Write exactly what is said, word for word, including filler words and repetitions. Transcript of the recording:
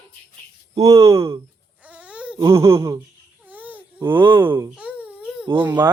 ও ও ও ও মা।